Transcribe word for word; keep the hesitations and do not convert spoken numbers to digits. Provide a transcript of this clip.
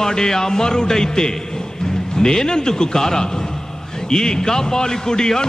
వాడే అమరుడైతే నేనెందుకు కారాదు? ఈ కాపాలికుడి.